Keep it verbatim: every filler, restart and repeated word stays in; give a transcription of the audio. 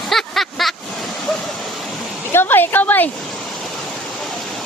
Ikaw ba, ikaw ba?